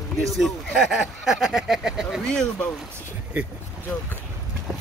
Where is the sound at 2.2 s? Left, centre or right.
Centre.